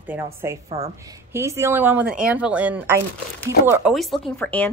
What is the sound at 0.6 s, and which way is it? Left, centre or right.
A woman's voice, centre.